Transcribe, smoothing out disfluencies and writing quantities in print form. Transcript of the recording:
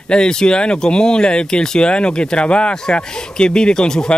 La del ciudadano común, la de que el ciudadano que trabaja, que vive con su familia.